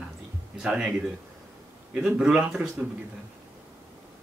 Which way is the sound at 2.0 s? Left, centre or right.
Centre.